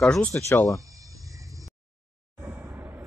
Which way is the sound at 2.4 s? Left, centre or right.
Right.